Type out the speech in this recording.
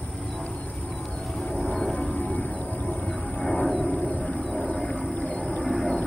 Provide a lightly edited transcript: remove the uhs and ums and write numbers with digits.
(no speech)